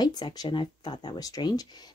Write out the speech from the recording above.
Section. I thought that was strange.